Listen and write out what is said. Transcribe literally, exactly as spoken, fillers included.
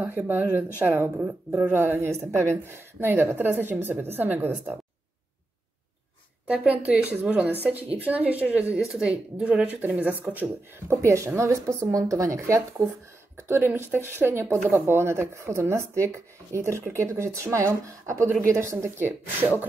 Chyba że szara obroża, ale nie jestem pewien. No i dobra, teraz lecimy sobie do samego zestawu. Tak prezentuje się złożony secik i przyznam się szczerze, że jest tutaj dużo rzeczy, które mnie zaskoczyły. Po pierwsze, nowy sposób montowania kwiatków, który mi się tak średnio podoba, bo one tak wchodzą na styk i troszkę kiepsko się trzymają, a po drugie też są takie przyokrąglone.